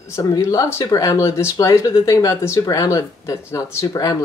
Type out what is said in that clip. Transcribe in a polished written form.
Some of you love Super AMOLED displays, but the thing about the Super AMOLED, that's not the Super AMOLED.